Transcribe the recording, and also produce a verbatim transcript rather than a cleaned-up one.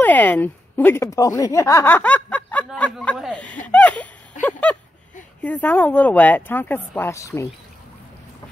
In. Look at Pony. You're not even wet. He says, I'm a little wet. Tonka splashed me.